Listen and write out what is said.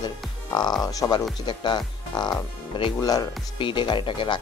সবার উচিত একটা রেগুলার স্পিডে গাড়িটাকে রাখা।